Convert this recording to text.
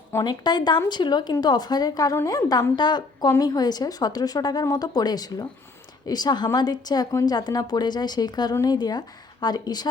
অনেকটাই দাম ছিল, কিন্তু অফারের কারণে দামটা কমই হয়েছে, 1700 টাকার মতো পড়েছিল। ঈশা হামা দিচ্ছে এখন যাতে না পড়ে যায়, সেই কারণেই দেয়া। আর ঈশা।